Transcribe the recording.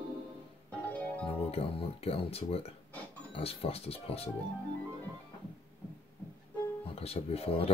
And I will get onto it as fast as possible. Like I said before, I